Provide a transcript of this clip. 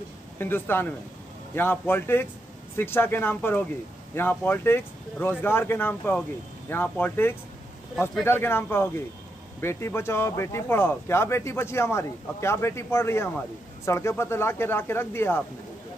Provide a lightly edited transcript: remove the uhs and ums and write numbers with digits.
हिंदुस्तान में। यहाँ पॉलिटिक्स शिक्षा के नाम पर होगी, यहाँ पॉलिटिक्स रोजगार के नाम पर होगी, यहाँ पॉलिटिक्स हॉस्पिटल के नाम पर होगी। बेटी बचाओ बेटी पढ़ाओ, क्या बेटी बची हमारी और क्या बेटी पढ़ रही है हमारी? सड़कों पर तो ला के रख दिया आपने।